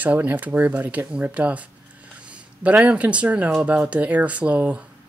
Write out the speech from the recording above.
So I wouldn't have to worry about it getting ripped off. But I am concerned, though, about the airflow.